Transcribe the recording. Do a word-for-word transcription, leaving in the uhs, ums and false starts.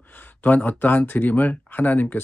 또한 어떠한 드림을 하나님께서